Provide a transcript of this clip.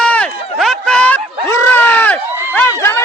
Hip hip hurray!